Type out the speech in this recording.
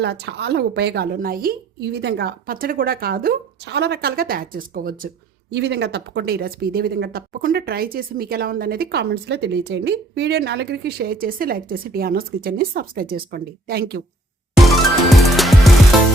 చాలా ఉపయోగాలు ఉన్నాయి. ఈ విధంగా పచ్చడి కూడా కాదు, చాలా రకాలుగా తయారు చేసుకోవచ్చు. ఈ విధంగా తప్పకుండా ఈ రెసిపీ ఇదే విధంగా తప్పకుండా ట్రై చేసి మీకు ఎలా ఉందనేది కామెంట్స్లో తెలియచేయండి. వీడియో నలుగురికి షేర్ చేసి, లైక్ చేసి డియానోస్ కిచెన్ని సబ్స్క్రైబ్ చేసుకోండి. Thank you.